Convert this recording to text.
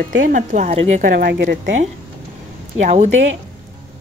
ಮತ್ತು ಆರೋಗ್ಯಕರವಾಗಿರುತ್ತೆ. ಯಾವುದೇ.